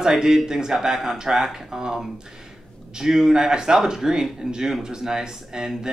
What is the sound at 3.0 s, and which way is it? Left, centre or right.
Speech, centre.